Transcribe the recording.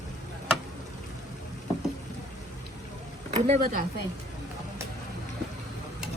จุดเลยบ่จ้ะไฟ